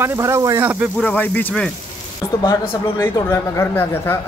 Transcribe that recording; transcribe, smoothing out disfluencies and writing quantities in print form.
पानी भरा हुआ है यहाँ पे पूरा भाई बीच में। दोस्तों बाहर ना सब लोग नहीं तोड़ रहा है, मैं घर में आ गया था।